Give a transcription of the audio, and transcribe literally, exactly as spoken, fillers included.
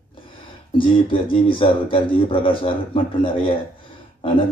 GV GV sir இருக்கார், GV Prakash sir மற்றும் நிறைய.